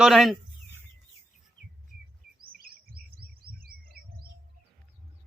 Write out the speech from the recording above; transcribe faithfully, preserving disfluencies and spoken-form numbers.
નહીં.